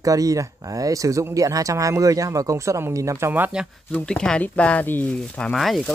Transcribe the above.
Hikari này. Đấy, sử dụng điện 220 nhá và công suất là 1500W nhá. Dung tích 2 lít 3 thì thoải mái để các.